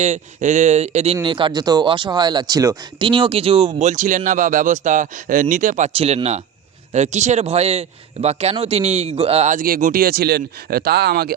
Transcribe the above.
এদিন কার্যত অসহায় লাগছিল, তিনিও কিছু বলছিলেন না বা ব্যবস্থা নিতে পারছিলেন না। কিসের ভয়ে বা কেন তিনি আজকে গুটিয়েছিলেন তা আমাকে।